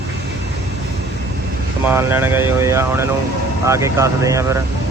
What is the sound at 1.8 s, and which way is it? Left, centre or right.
Speech, centre.